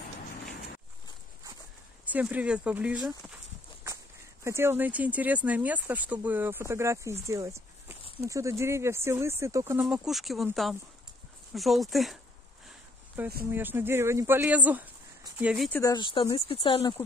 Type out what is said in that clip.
Всем привет поближе. Хотела найти интересное место, чтобы фотографии сделать. Но что-то деревья все лысые, только на макушке вон там желтые. Поэтому я ж на дерево не полезу. Я, видите, даже штаны специально купила.